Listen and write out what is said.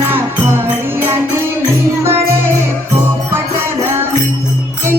ફળિયાને લીમડે પોપટ રમે.